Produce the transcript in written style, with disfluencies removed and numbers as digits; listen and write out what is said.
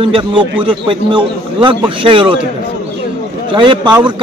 یتھ نوپوٗرِس پٔتمیو لگ بگ 6 رٮ۪تو پٮ۪ٹھ، چاہے پاور۔